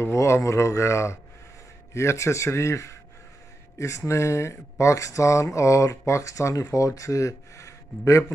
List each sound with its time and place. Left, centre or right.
0.0 s speech: left